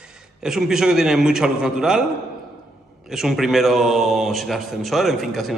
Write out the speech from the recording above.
Es un piso que tiene mucha luz natural, es un primero sin ascensor, en finca sin